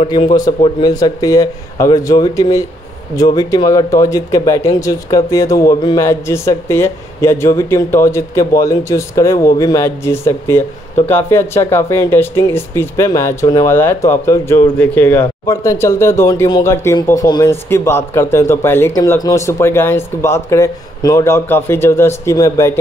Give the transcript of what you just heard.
Team को support मिल सकती है। अगर जो भी टीम अगर टॉस जीत के बैटिंग चूज करती है तो वो भी मैच जीत सकती है, या जो भी टीम टॉस जीत के बॉलिंग चूज करे वो भी मैच जीत सकती है। तो काफ़ी अच्छा, काफ़ी इंटरेस्टिंग इस पिच पे मैच होने वाला है, तो आप लोग जरूर देखिएगा। बढ़ते हैं, चलते हैं दोनों टीमों का टीम परफॉर्मेंस की बात करते हैं। तो पहली team Lucknow super giants की बात करें, नो डाउट काफ़ी ज़बरदस्त टीम है, बैटिंग।